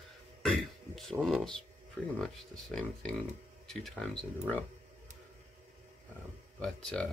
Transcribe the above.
It's almost pretty much the same thing two times in a row. But